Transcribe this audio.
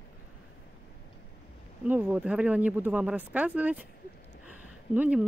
Ну вот, говорила, не буду вам рассказывать, но немного.